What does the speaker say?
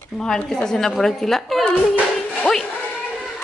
Vamos a ver qué está haciendo por aquí la Eli. ¡Uy!